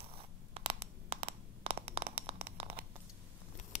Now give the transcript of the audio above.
(no speech)